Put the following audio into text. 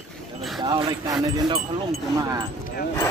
Chào lai kan này đến đâu khá lung tụi mà.